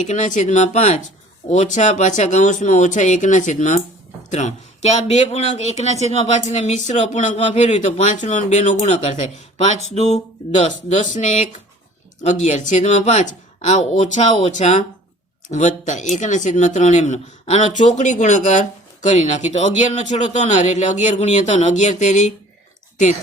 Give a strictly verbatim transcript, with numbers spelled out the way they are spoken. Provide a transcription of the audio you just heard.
એકના છેદમાં પાંચ ઓછા પાછા કૌંસમાં ઓછા એકના છેદમાં ત્રણ. કે આ બે પૂર્ણાંક એકના છેદમાં પાંચને મિશ્ર અપૂર્ણાંકમાં ફેરવી તો પાંચનો અને બેનો ગુણાકાર થાય. પાંચ દુ દસ, દસ ને એક અગિયાર, છેદમાં પાંચ. આ ઓછા ઓછા વત્તા એકના છેદમાં ત્રણ એમનો. આનો ચોકડી ગુણાકાર કરી નાખી તો અગિયારનો છેડો ત્રણ હારે, એટલે અગિયાર ગુણ્યા ત્રણ, અગિયાર તેરી તેત્રીસ.